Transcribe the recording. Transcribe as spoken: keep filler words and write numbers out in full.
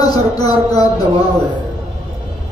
सरकार का दबाव है।